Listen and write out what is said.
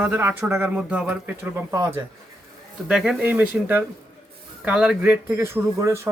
800 টাকার মধ্যে আবার পেট্রোল পাম্প পাওয়া যায়। তো দেখেন এই মেশিনটার কালার গ্রেড থেকে শুরু করে সব।